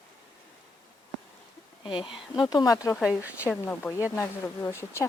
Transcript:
No tu ma trochę już ciemno, bo jednak zrobiło się ciasno.